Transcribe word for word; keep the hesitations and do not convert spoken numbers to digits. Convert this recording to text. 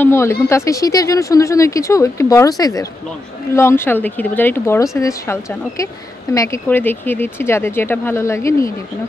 আসসালামু আলাইকুম। তো আজকে শীতের জন্য সুন্দর সুন্দর কিছু একটু বড় সাইজের লং শাল দেখিয়ে দেবো, যারা একটু বড় সাইজের শাল চান। ওকে, তো আমি এক এক করে দেখিয়ে দিচ্ছি, যাদের যেটা ভালো লাগে নিয়ে নেবেন।